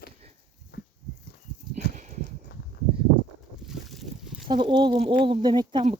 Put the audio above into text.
Sana oğlum oğlum demekten bıktım.